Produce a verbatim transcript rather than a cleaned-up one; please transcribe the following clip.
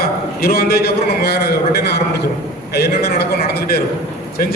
இருபதாம் தேதிக்கு அப்புறம் நம்ம வேறு ரொட்டீன் ஆரம்பிச்சிடும். அது என்னென்ன நடக்கும் நடந்துக்கிட்டே இருக்கும். செஞ்சு.